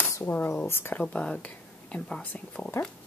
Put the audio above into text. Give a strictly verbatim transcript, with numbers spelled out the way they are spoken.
Swirls Cuttlebug embossing folder.